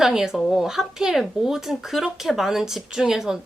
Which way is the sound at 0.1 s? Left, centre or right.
Centre.